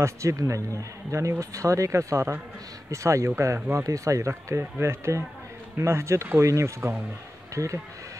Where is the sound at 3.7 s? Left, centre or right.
Right.